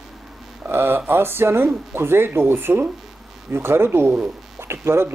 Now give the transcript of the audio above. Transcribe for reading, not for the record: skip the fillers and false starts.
Asya'nın kuzeydoğusu yukarı doğru kutuplara.